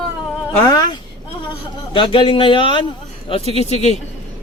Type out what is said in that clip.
Ha? Gagaling ngayon? O sige, sige.